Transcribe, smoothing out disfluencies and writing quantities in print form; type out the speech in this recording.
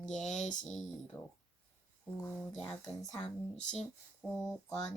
계시록, 구약은 39권의.